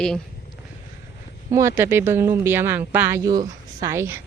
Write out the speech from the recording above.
เอง มัวแต่ไปเบิงหนุ่มเบียร์หมางปลาอยู่สาย